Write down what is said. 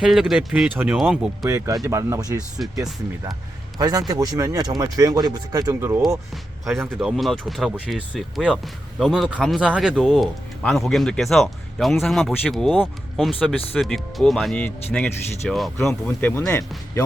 캘리그래피 전용 목베개까지 만나보실 수 있겠습니다. 관리 상태 보시면요, 정말 주행거리 무색할 정도로 관리 상태 너무나도 좋다고 보실 수 있고요. 너무나도 감사하게도 많은 고객님들께서 영상만 보시고 홈 서비스 믿고 많이 진행해 주시죠. 그런 부분 때문에.